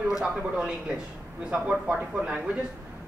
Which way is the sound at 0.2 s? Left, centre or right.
Centre.